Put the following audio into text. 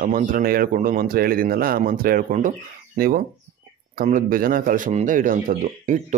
ಆ ಮಂತ್ರನ ಹೇಳ್ಕೊಂಡು, ಮಂತ್ರ ಹೇಳಿದ್ದೀನಲ್ಲ, ಆ ಮಂತ್ರ ಹೇಳ್ಕೊಂಡು ನೀವು ಕಮಲದ ಬೀಜನ ಕಲಶ ಮುಂದೆ ಇಡುವಂಥದ್ದು. ಇಟ್ಟು.